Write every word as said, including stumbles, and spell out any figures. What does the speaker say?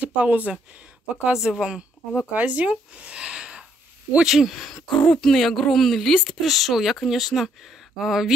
Паузы показываю вам алоказию. Очень крупный, огромный лист пришел. Я, конечно,